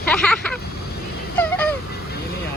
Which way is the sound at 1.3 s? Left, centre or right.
Centre.